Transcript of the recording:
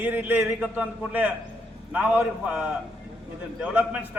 ನೀರು ಇಲ್ಲೇ ಇರಿಕತ್ತು ಅಂದ ಕೂಡಲೇ ನಾವು ಅವ್ರಿಗೆ ಇದು ಡೆವಲಪ್ಮೆಂಟ್.